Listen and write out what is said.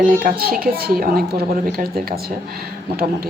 কাজ শিখেছি অনেক বড় বড় বেকারদের কাছে মোটামুটি।